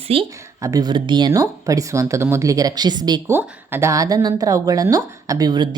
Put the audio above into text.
ಅಭಿವೃದ್ಧಿಯನ್ನು ಪಡಿಸುವಂಥದ್ದು. ಮೊದಲಿಗೆ ರಕ್ಷಿಸಬೇಕು, ಅದಾದ ನಂತರ ಅವುಗಳನ್ನು ಅಭಿವೃದ್ಧಿ.